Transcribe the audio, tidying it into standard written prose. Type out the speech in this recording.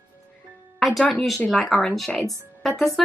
I don't usually like orange shades, but this one